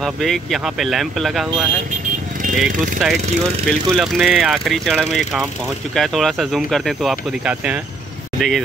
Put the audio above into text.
अब एक यहाँ पे लैंप लगा हुआ है, एक उस साइड की ओर। बिल्कुल अपने आखिरी चरण में ये काम पहुँच चुका है। थोड़ा सा जूम करते हैं तो आपको दिखाते हैं। देखिए।